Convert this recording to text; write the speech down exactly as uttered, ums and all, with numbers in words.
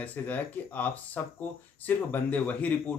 Message आया कि आप सबको सिर्फ बंदे वही रिपोर्ट।